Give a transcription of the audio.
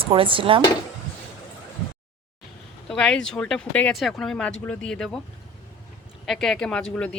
করেছিলাম। তো গাইজ, ঝোলটা ফুটে গেছে, এখন আমি মাছগুলো দিয়ে দেবো, একে একে মাছগুলো দিয়ে।